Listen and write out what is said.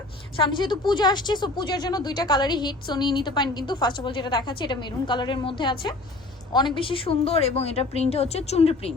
সামনে যেহেতু পূজা আসছে, সো পূজার জন্য দুইটা কালারই হিট, সো নিয়ে নিতে পারেন কিন্তু। First of all যেটা দেখাচ্ছি এটা মেরুন কালারের মধ্যে আছে, অনেক বেশি সুন্দর এবং এটা প্রিন্ট হচ্ছে চুনরি প্রিন্ট।